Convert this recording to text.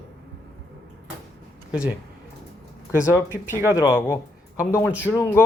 그지? 그래서 PP가 들어가고 감동을 주는 거.